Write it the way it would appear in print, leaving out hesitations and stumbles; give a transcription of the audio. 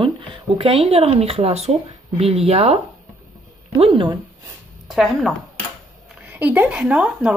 وكاين اللي راهم يخلصوا بالياء والنون. تفاهمنا؟ إذا هنا.